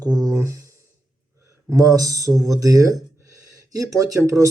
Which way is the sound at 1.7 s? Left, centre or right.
Right.